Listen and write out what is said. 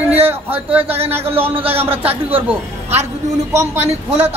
নিয়ে হয়তো এই জায়গায় না করলে অন্য জায়গায় আমরা চাকরি করব। আর যদি উনি কোম্পানি খোলে।